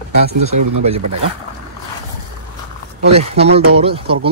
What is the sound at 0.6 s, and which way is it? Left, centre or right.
Speech, right.